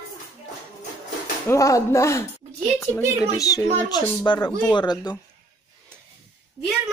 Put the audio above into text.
Ладно. Где теперь мой Дед Мороз? Учим бороду. Верно.